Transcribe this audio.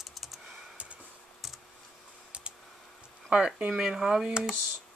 Our AMain Hobbies.